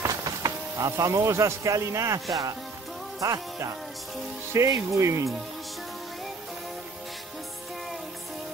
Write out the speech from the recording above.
La famosa scalinata fatta, seguimi.